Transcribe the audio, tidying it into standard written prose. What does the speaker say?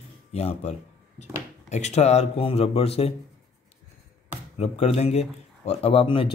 यहाँ पर extra are को हम रबर से रब कर देंगे। और अब आपने।